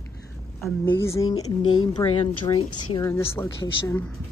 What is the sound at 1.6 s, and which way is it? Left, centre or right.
Speech, left.